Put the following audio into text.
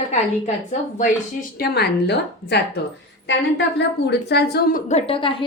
कालिकाचं वैशिष्ट्य मानलं जातं. त्यानंतर आपला पुढचा जो घटक आहे.